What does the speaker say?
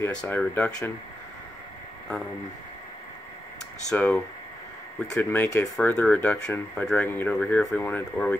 psi reduction. So we could make a further reduction by dragging it over here if we wanted, or we